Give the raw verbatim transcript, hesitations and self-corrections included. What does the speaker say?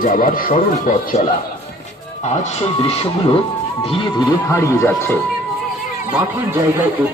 যাওয়ার সরল পথ চলা। আজ সেই দৃশ্যগুলো ধীরে ধীরে হারিয়ে যাচ্ছে। মাঠের জায়গায়।